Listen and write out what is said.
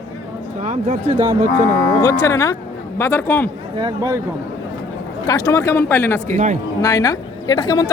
দাম চাচ্ছি, দাম হচ্ছে না। হচ্ছে না, না বাজার কম? একবারই কম। কাস্টমার কেমন পাইলেন আজকে? নাই। নাই না? এটা কেমন?